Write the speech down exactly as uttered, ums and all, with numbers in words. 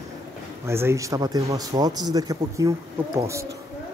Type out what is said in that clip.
Mas aí a gente tá batendo umas fotos e daqui a pouquinho eu posto.